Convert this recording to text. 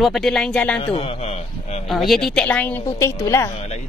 Luar pada line jalan tu. Ha. Ya, detect line putih tu lah. Ha, line.